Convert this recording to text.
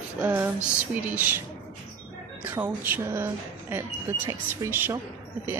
Swedish culture at the tax-free shop at the